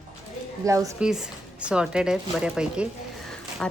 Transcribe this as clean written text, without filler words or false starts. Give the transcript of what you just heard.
Blouse piece sorted आहेत बऱ्यापैकी.